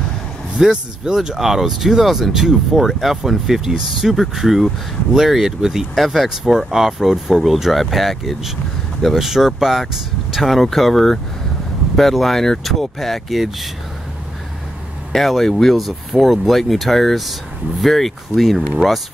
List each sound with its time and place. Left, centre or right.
0.6 s speech: centre
15.1 s speech: centre